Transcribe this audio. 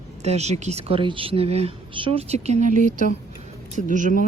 Теж якісь коричневі шортики на літо. Це дуже маленькі.